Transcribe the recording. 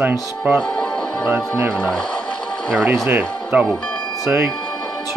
Same spot, but never know. There it is there, double. See?